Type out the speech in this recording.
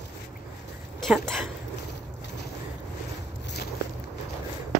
Tent.